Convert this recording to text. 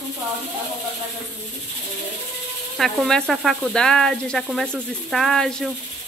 Já começa a faculdade, já começa os estágios.